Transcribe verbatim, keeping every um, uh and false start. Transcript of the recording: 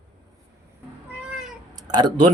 अरे दोन.